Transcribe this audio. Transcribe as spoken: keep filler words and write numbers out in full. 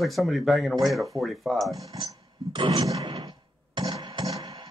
Like somebody banging away at a forty-five.